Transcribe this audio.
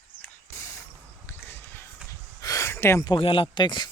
Tempo घ्यायला लागतंय.